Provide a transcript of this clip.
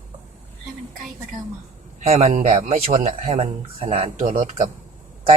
ให้มันใกล้กว่าเดิมอ่ะ ให้มันแบบไม่ชนอ่ะ ให้มันขนานตัวรถกับ